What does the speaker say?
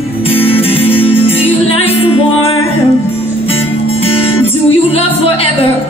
Do you like the warm? Do you love forever?